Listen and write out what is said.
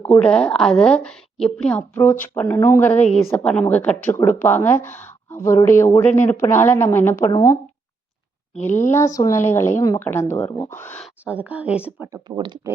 கூட அதை எப்படி அப்ரோச் பண்ணணுங்கிறத ஏசப்பா நமக்கு கற்றுக் கொடுப்பாங்க. அவருடைய உடனிருப்புனால நம்ம என்ன பண்ணுவோம், எல்லா சூழ்நிலைகளையும் நம்ம கடந்து வருவோம். ஸோ அதுக்காக ஏசப்பாட்ட ஒப்பு கொடுத்து.